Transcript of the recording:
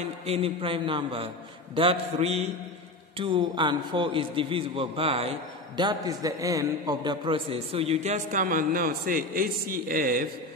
Any prime number that 3, 2, and 4 is divisible by, that is the end of the process. So you just come and now say HCF.